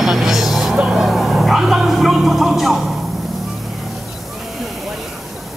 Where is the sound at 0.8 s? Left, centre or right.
Centre.